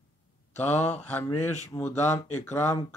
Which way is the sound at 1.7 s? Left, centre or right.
Centre.